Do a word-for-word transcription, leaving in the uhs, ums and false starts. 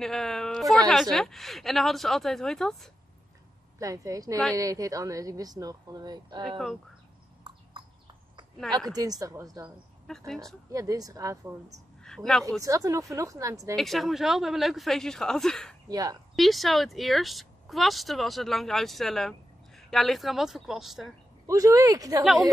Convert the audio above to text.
Uh, Voorthuizen. En daar hadden ze altijd, hoe heet dat? Pleinfeest? Nee, Plein- nee, nee, het heet anders. Ik wist het nog van de week. Ehm, Ik ook. Nou ja. Elke dinsdag was dat. Echt dinsdag? Uh, ja, dinsdagavond. Hoe heet- Nou goed. Ik zat er nog vanochtend aan te denken. Ik zeg maar zo, we hebben leuke feestjes gehad. Ja. Wie zou het eerst kwasten was het lang uitstellen? Ja, ligt eraan wat voor kwasten. Hoezo ik nou? Nou,